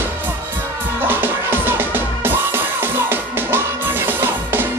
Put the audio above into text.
Over there, so. Over there, so. Over there, so.